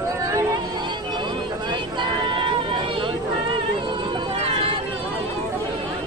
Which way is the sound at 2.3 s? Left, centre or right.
Right.